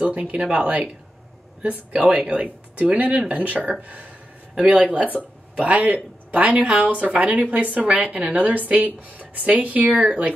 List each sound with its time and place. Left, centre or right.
0.0 s speech: right
4.6 s speech: right
9.8 s speech: right